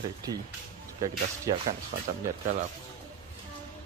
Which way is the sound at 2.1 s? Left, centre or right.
Right.